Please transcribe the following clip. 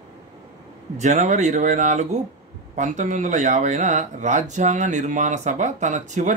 జనవరి 24, 1950న రాజ్యాంగ నిర్మాణ సభ తన చివరి